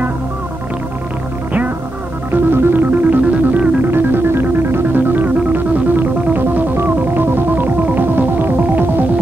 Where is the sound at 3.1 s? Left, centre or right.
Right.